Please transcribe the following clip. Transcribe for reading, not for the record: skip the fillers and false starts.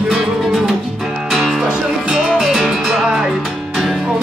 You. Fashion so bright.